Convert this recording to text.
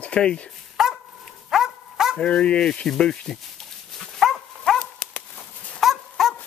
Case. There he is, she boosting.